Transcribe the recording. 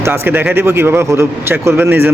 তো আজকে দেখাই দিব কীভাবে হুরুফ চেক করবেন নিজের।